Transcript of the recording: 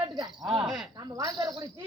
கேட்டுக்க. நம்ம வாழ்ந்து வரக்கூடிய.